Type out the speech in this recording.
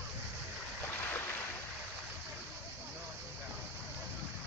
(no speech)